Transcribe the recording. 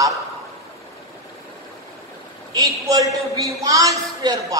Equal to V1 square.